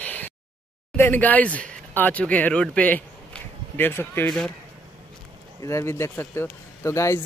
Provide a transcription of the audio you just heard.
Then guys आ चुके हैं road पे, देख सकते हो इधर, इधर भी देख सकते हो। तो गाइज।